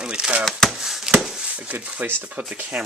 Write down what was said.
Really have a good place to put the camera.